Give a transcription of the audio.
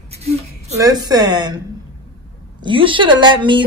Listen, you should have let me